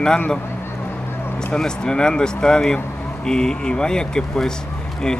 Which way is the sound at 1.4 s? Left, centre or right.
Centre.